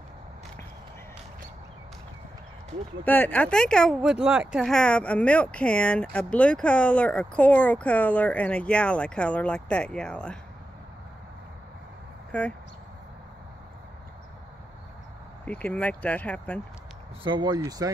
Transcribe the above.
But I think I would like to have a milk can, a blue color, a coral color, and a yellow color, like that yellow. Okay. If you can make that happen. So what are you saying?